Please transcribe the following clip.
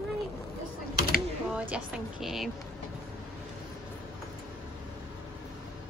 Yes, thank you. Good, yes, thank you.